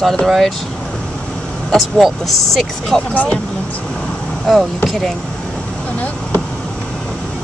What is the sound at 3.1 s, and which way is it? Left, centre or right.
Speech, left.